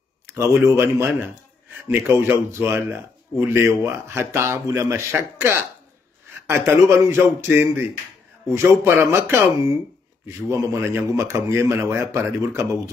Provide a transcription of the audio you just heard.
Vavo leo vani mwana, neka uja udzwala, ulewa ha taabu na mashaka. Ata leo vani uja utrende, uja upara makamu, jua amba mwananyangu makamu yema na wayapara, de vo kamba udzwala.